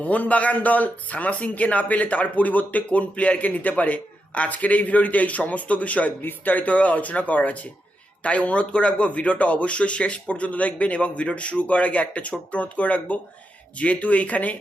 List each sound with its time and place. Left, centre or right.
0.0 s speech: left